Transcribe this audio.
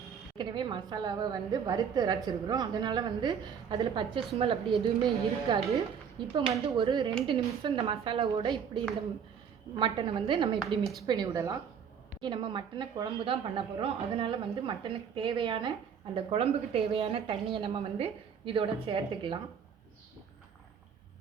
ஏற்கனவே மசாலாவை வந்து வறுத்து அரைச்சிருக்கிறோம். அதனால் வந்து அதில் பச்சை சுமல் அப்படி எதுவுமே இருக்காது. இப்போ வந்து ஒரு 2 நிமிஷம் இந்த மசாலாவோட இப்படி இந்த மட்டனை வந்து நம்ம இப்படி மிக்ஸ் பண்ணி விடலாம். நம்ம மட்டனை குழம்பு தான் பண்ண போகிறோம். அதனால் வந்து மட்டனுக்கு தேவையான அந்த குழம்புக்கு தேவையான தண்ணியை நம்ம வந்து இதோட சேர்த்துக்கலாம்.